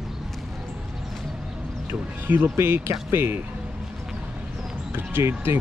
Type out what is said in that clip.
To Hilo Bay Cafe. Because Jade thinks